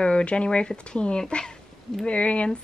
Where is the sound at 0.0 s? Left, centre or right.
Left.